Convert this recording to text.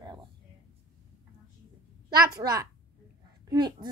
That's right.